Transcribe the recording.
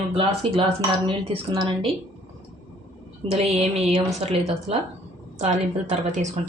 గ్లాస్కి గ్లాసున్నర నీళ్ళు తీసుకున్నానండి. ఇందులో ఏమి అవసరం లేదు అసలు. తాలింపుల తర్వాత తీసుకుంటాను.